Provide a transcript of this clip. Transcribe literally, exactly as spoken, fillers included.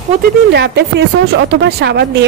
প্রতিদিন রাতে face wash অথবা সাবান দিয়ে।